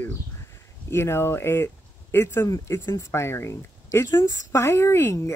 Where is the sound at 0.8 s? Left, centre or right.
Left.